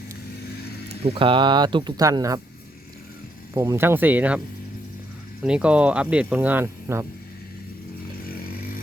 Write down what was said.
ลูกค้าทุกท่านนะครับ ผมช่างเสนะครับ วันนี้ก็อัปเดตผลงานนะครับ